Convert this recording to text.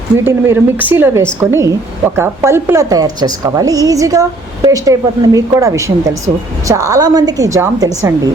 వీటిని మీరు మిక్సీలో వేసుకొని ఒక పల్పులా తయారు చేసుకోవాలి. ఈజీగా పేస్ట్ అయిపోతుంది. మీకు కూడా ఆ విషయం తెలుసు. చాలామందికి ఈ జామ్ తెలుసండి.